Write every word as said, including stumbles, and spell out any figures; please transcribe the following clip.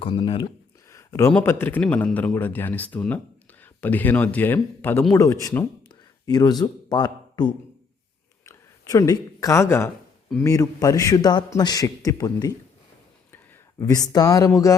వందనాలు. రోమపత్రికని మనందరం కూడా ధ్యానిస్తూ ఉన్నాం. పదిహేనో అధ్యాయం పదమూడో వచనం, ఈరోజు పార్ట్ టూ చూడండి. కాగా మీరు పరిశుద్ధాత్మ శక్తి పొంది విస్తారముగా.